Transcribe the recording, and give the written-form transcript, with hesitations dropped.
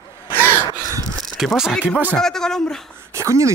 ¿Qué pasa? ¿Qué pasa? Me acaba de tocar el hombro. ¿Qué coño?